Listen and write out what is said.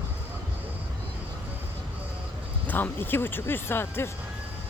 Tam 2,5-3 saattir.